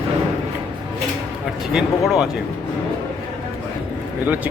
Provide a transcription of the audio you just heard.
আর chicken পকোড়াও আছে। এগুলো।